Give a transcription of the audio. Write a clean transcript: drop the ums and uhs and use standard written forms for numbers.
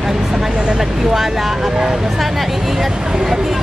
Ano sa kanya na nagtiwala at ano, sana iingat, mag-iingat.